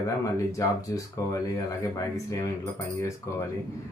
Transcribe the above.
కదా, మళ్ళీ జాబ్ చూసుకోవాలి, అలాగే భాగ్యశ్రీ ఏమో ఇంట్లో పని చేసుకోవాలి.